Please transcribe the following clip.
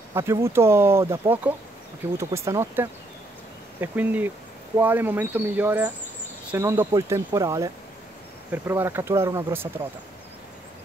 Ha piovuto da poco, ha piovuto questa notte e quindi quale momento migliore se non dopo il temporale per provare a catturare una grossa trota.